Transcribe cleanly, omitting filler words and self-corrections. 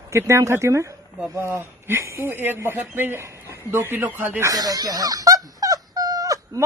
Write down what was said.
कितने आम खाती हूँ मैं? बाबा तू एक वक्त में 2 किलो खा ले, तेरा क्या है।